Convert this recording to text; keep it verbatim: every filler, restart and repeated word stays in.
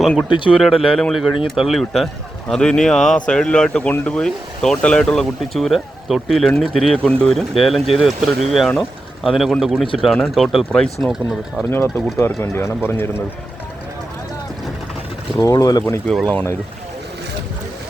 വെള്ളം കുട്ടിച്ചൂരയുടെ ലേലംവിളി കഴിഞ്ഞ് തള്ളിവിട്ട് അത് ഇനി ആ സൈഡിലായിട്ട് കൊണ്ടുപോയി ടോട്ടലായിട്ടുള്ള കുട്ടിച്ചൂര തൊട്ടിയിലെണ്ണി തിരികെ കൊണ്ടുവരും. ലേലം ചെയ്ത് എത്ര രൂപയാണോ അതിനെ കൊണ്ട് ഗുണിച്ചിട്ടാണ് ടോട്ടൽ പ്രൈസ് നോക്കുന്നത്. അറിഞ്ഞൂടാത്ത കൂട്ടുകാർക്ക് വേണ്ടിയാണ് പറഞ്ഞു തരുന്നത്. റോൾ പോലെ പണിക്ക് വെള്ളമാണ് ഇത്.